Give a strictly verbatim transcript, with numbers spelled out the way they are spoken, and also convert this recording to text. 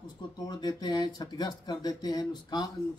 उसको तोड़ देते हैं, क्षतिग्रस्त कर देते हैं, नुकसान।